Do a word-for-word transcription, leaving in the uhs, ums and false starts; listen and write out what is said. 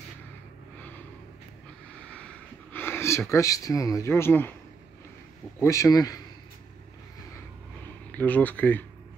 Все качественно, надежно. Укосины для жесткой.